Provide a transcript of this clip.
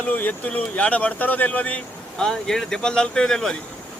ఎత్తులు ఏడ పడతారో తెలియదు, ఏడు దెబ్బలు తగులుతాయో తెలియదు.